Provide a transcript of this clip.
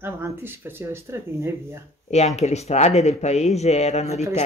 Avanti si faceva le stradine e via. E anche le strade del paese erano di Anche le